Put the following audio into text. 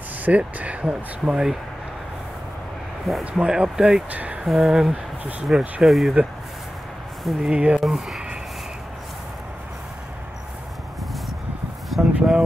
That's it. That's my update, and just going to show you the sunflower.